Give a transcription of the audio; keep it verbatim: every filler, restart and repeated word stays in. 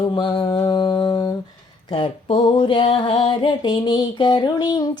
కర్పూర హారతిని కరుణించ.